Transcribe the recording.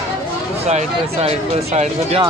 Side पे, side पे, side पे, ध्यान।